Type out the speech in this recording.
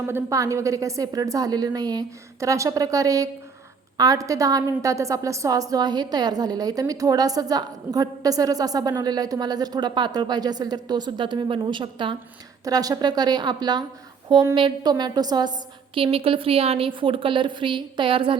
त्यामधून पाणी वगैरे काही सेपरेट झालेले नाही आहे. तर अशा प्रकारे एक 8 ते 10 मिनटातच आपला सॉस जो आहे तयार झालेला आहे. तर मी थोडासा घट्टसरच असा बनवलेला आहे. तुम्हाला जर थोडा पातळ पाहिजे असेल तर तोसुद्धा तुम्ही बनवू शकता. तर अशा प्रकारे आपला homemade tomato sauce chemical free आणि food colour free तयार झाला.